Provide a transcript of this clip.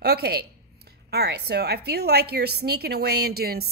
Okay. All right, so I feel like you're sneaking away and doing